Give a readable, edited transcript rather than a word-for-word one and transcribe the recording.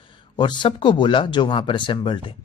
और सबको बोला जो वहां पर असेंबल थे।